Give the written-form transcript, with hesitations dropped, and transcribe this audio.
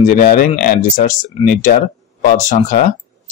Engineering and Research নিটার, পদ সংখ্যা।